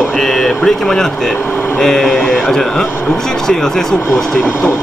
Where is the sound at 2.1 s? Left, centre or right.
Centre.